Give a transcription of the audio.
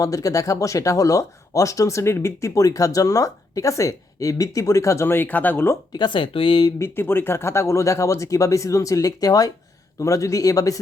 তোমাদেরকে দেখাবো সেটা হলো অষ্টম শ্রেণীর বৃত্তি পরীক্ষার জন্য, ঠিক আছে? এই বৃত্তি পরীক্ষার জন্য এই খাতাগুলো, ঠিক আছে? তো এই বৃত্তি পরীক্ষার খাতাগুলো দেখাবো যে কীভাবে সৃজনশীল লিখতে হয়। তোমরা যদি এভাবে